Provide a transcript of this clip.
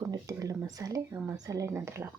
ಹಾಕ್ಕೊಂಡಿರ್ತೀವಲ್ಲ ಮಸಾಲೆ, ಆ ಮಸಾಲೆನ ಅದ್ರಲ್ಲಿ.